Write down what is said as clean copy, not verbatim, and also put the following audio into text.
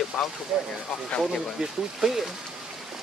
បោឈប់អស់កម្មភាពវាទូចពេក។